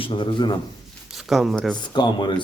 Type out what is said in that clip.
Резина З камери. З камери.